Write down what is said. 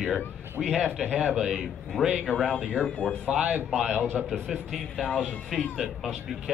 Here, we have to have a ring around the airport 5 miles up to 15,000 feet that must be kept.